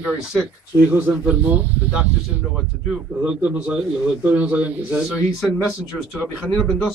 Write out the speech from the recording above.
Very sick. Su hijo se enfermó. The doctors didn't know what to do. Los doctores no sabían qué hacer. So he sent messengers to Rabbi Hanina ben Dosa.